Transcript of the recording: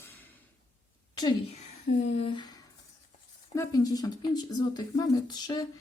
Czyli na 55 zł mamy 3.